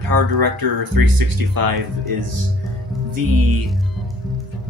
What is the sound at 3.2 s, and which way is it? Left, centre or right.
Speech, right.